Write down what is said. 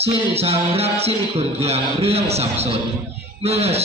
สิ้นชังรักสิ้นขุ่นเคืองเรื่องสับสนเมื่อ